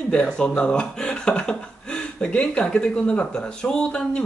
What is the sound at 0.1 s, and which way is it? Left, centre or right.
Speech, centre.